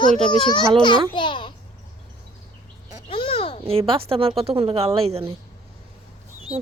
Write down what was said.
শরীরটা বেশি ভালো না। এই বাঁচতে আমার কতক্ষণ লাগে আল্লাহই জানে।